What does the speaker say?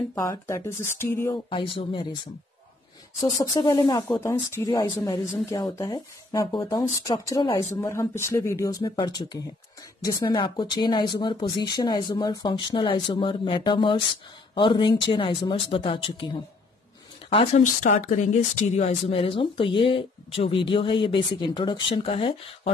Part that is stereoisomerism. So सबसे पहले मैं आपको बताऊं स्टीरियो आइसोमेरिज्म क्या होता है। मैं आपको बताऊं स्ट्रक्चरल आइसोमर हम पिछले वीडियोस में पढ़ चुके हैं, जिसमें मैं आपको chain isomer, position isomer, functional isomer, metamers और ring chain isomers बता चुकी हूं। आज हम स्टार्ट करेंगे स्टीरियो आइसोमेरिज्म। तो ये जो वीडियो है ये बेसिक इंट्रोडक्शन का है और